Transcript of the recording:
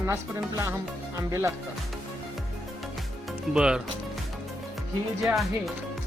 50पर्यंत आंबे लागतात. हे जे आहे.